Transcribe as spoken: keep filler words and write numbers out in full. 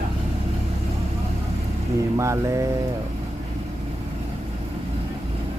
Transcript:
นี่มาแล้ว